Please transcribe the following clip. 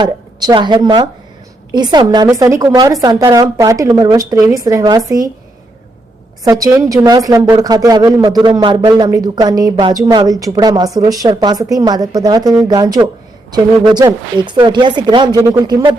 જાહેરમાં ઈસમ નામે સનીકુમાર શાંતારામ પાટીલ, ઉંમર વર્ષ 23, રહેવાસી સચિન, જૂના સ્લમ બોર્ડ ખાતે આવેલ મધુરમ માર્બલ નામની દુકાનની બાજુમાં આવેલ ઝૂંપડામાં સુરત શહેર પાસેથી માદક પદાર્થ ગાંજો, જેનું વજન 188 ગ્રામ, જેની કુલ કિંમત.